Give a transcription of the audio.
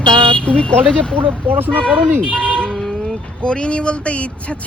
তা তুমি কলেজে পড়াশোনা করোনি? করিনি বলতে ইচ্ছা।